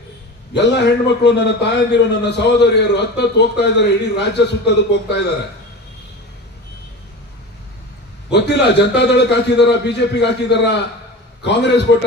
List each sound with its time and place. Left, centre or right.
0.6 s a man's voice: left
8.3 s a man's voice: left